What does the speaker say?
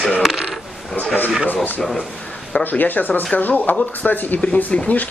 Расскажите, пожалуйста, об этом. Хорошо, я сейчас расскажу. А вот, кстати, и принесли книжки.